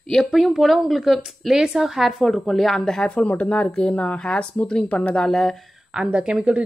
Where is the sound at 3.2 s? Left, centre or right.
Left.